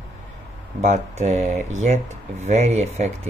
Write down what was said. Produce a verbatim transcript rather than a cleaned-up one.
but uh, yet very effective.